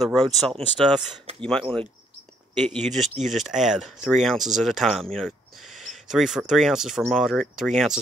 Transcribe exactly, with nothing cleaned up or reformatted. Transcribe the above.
The road salt and stuff, you might wanna, it, you just you just add three ounces at a time. You know, three for three ounces for moderate, three ounces.